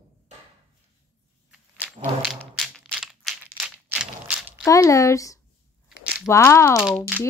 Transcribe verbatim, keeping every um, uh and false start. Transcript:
Colors. Wow!